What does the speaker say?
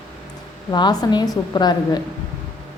வாசனையும் சூப்பராக இருக்குது.